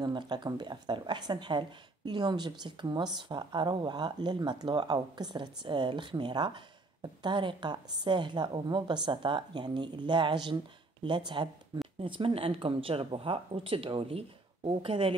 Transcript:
يلقاكم بأفضل وأحسن حال. اليوم جبت لكم وصفة روعة للمطلوع أو كسرة الخميرة بطريقة سهلة ومبسطة، يعني لا عجن لا تعب. نتمنى أنكم تجربوها وتدعوا لي، وكذلك.